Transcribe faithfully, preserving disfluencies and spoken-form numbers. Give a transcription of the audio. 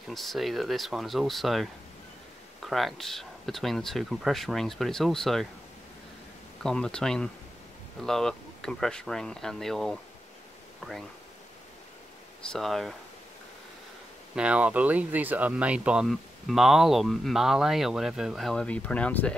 You can see that this one is also cracked between the two compression rings, but it's also gone between the lower compression ring and the oil ring. So now I believe these are made by Mahle or Mahle or whatever, however you pronounce it,